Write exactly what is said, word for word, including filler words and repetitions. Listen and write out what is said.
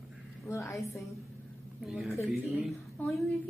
A little icing. A little You gonna feed cookie. me? Oh, you